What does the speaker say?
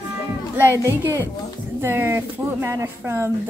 Like they get their food matter from.